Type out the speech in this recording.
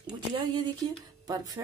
गुजिया ये देखिए परफेक्ट।